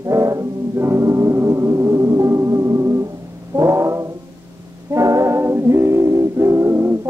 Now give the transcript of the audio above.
Can do? What can he do?